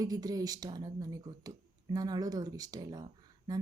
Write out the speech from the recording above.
ಹೇಗಿದ್ದರೆ ಇಷ್ಟ ಅನ್ನೋದು ನನಗೆ ಗೊತ್ತು. ನಾನು ಅಳೋದು ಅವ್ರಿಗೆ ಇಷ್ಟ ಇಲ್ಲ. ನಾನು.